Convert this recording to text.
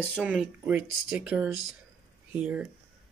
So many great stickers here.